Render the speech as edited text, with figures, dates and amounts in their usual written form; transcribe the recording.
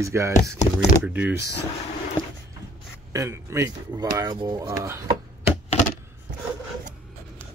These guys can reproduce and make viable.